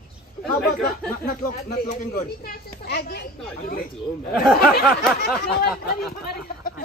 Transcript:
How about not looking good? Ugly. No, you look good, man.